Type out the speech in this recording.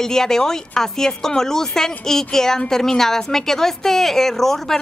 El día de hoy, así es como lucen y quedan terminadas. Me quedó este error, ¿verdad?